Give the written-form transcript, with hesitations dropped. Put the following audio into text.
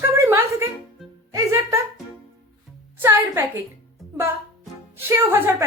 কাবাড়ি মাল থেকে এই যে একটা চায়ের প্যাকেট বা সেও ভাজার।